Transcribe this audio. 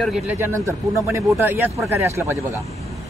घेतल्याच्या नंतर पूर्णपणे बोटा याच प्रकारे असल्या पाहिजे बघा.